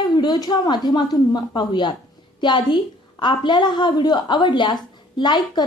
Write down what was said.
व्हिडिओच्या माध्यमातून पाहूयात. त्याआधी आपल्याला हा व्हिडिओ आवडल्यास लाईक करा.